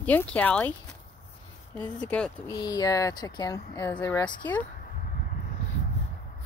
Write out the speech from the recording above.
Doing, Callie? This is the goat that we took in as a rescue.